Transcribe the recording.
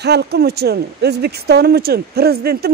Xalqim uchun, O'zbekistonim uchun, prezidentim.